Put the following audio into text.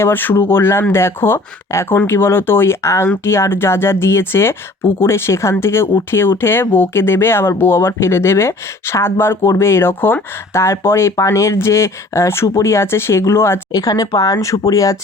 আবার শুরু করলাম। দেখো এখন কি বলতো, ওই আংটি আর যা যা দিয়েছে পুকুরে সেখান থেকে উঠিয়ে উঠে বউকে দেবে, আবার বউ আবার ফেলে দেবে। 7 বার করবে এরকম। তারপরে পানের যে সুপুরি আছে সেগুলো আছে, এখানে পান সুপুরি আছে।